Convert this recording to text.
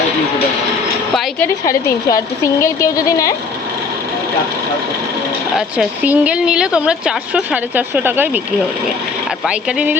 পাইকারি 350। আর সিঙ্গেল কেউ যদি নেয়? আচ্ছা, সিঙ্গেল নিলে তোমরা 400 450 টাকায় বিক্রি করবে, আর পাইকারি নিলে।